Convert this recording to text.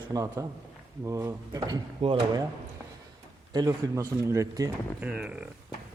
Sonata. Bu arabaya Elo firmasının ürettiği.